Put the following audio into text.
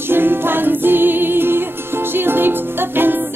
Chimpanzee. She leaped the fence.